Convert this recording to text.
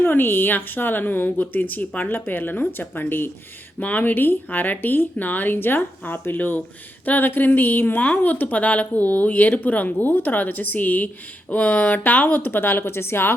లోని అక్షరాలను గుర్తించి పండ్ల పేర్లను చెప్పండి. మామిడి, అరటి, నారింజ, ఆపిలు. తర్వాత క్రింది మా ఒత్తు పదాలకు ఎరుపు రంగు, తర్వాత వచ్చేసి టా ఒత్తు పదాలకు వచ్చేసి.